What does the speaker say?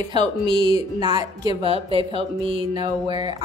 They've helped me not give up. They've helped me know where